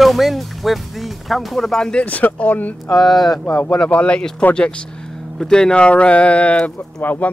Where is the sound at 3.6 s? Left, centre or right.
Centre.